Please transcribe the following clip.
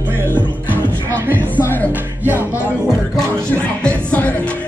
I'm insider, yeah, I'm vibing with a conscience. I'm insider.